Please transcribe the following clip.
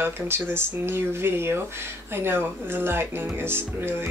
Welcome to this new video. I know the lightning is really